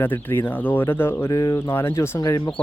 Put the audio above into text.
ഇട്ടിരിക്കുന്നത്. അത് ഒരു 4-5 ദിവസം കഴിയുമ്പോൾ.